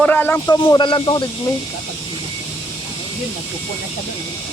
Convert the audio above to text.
Mura lang to Redmi. Yun, nagpupo na siya doon.